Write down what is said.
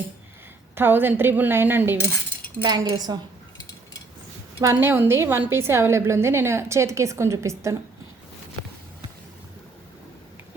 1999 అండి ఇవి బ్యాంగిల్స్. వన్నే ఉంది, వన్ పీసే అవైలబుల్ ఉంది. నేను చేతికి వేసుకొని చూపిస్తాను.